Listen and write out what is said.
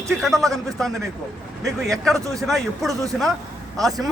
కండల్లో కనిపిస్తుంది నీకు. ఎక్కడ చూసినా ఎప్పుడు చూసినా ఆ సింహ.